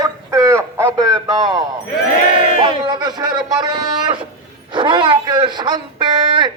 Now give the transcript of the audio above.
করতে হবে না। বাংলাদেশের মানুষ সুখে শান্তি।